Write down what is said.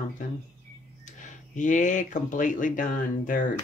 Something. Yeah, completely done.